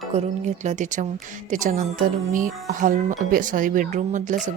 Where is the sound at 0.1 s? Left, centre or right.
Right.